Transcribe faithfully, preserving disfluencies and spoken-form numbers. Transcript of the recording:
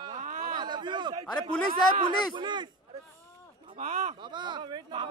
अरे पुलिस है, पुलिस। बाबा।